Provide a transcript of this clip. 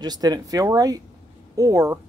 Just didn't feel right, or